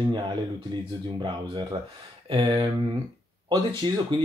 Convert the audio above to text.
Geniale l'utilizzo di un browser. Ho deciso quindi